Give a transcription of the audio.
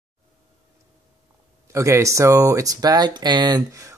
Okay, so it's back, and